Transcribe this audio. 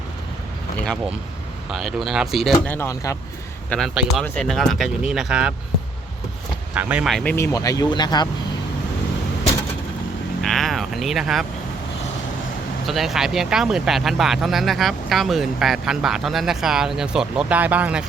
นี่ครับผมขอให้ดูนะครับ สีเดิมแน่นอนครับการันตี100%นะครับ หลังแก๊สอยู่นี่นะครับ ถังใหม่ๆไม่มีหมดอายุนะครับ อ้าวคันนี้นะครับ เสนอขายเพียง 98,000 บาทเท่านั้นนะครับ 98,000 บาทเท่านั้นนะคะเงินสดลดได้บ้างนะ